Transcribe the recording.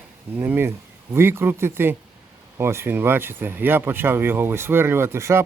Не міг викрутити. Ось він, бачите, я почав його висверлювати шапку.